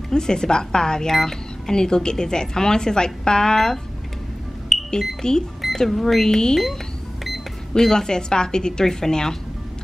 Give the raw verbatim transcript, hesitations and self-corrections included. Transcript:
Let's say it's about five, y'all. I need to go get the exact time. I wanna say it's like five fifty-three. We're gonna say it's five fifty-three for now.